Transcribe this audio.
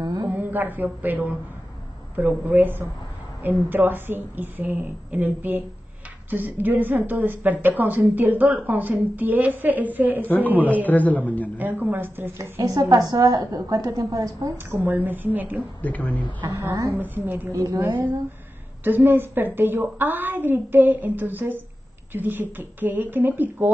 Como un garfio, pero grueso. Entró así y se en el pie. Entonces yo en ese momento desperté, cuando sentí el dolor, cuando sentí ese Eran como las 3 de la mañana. Eran como las 3, 3 y media. ¿Eso pasó cuánto tiempo después? Como el mes y medio. De que venimos. Ajá, un mes y medio. ¿Y 2 meses. luego? Entonces me desperté yo, ay, grité. Entonces yo dije, ¿qué me picó?